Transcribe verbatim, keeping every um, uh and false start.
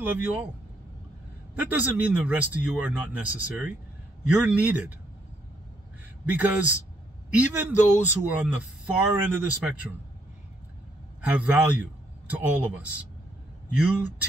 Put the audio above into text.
Love you all. That doesn't mean the rest of you are not necessary. You're needed. Because even those who are on the far end of the spectrum have value to all of us. You